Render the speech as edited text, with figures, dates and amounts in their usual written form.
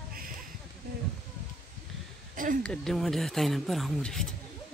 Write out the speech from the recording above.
ቅድም ወደ ታይ ነበር፣ አሁን ወደፊት።